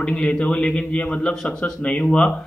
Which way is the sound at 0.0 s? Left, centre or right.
Left.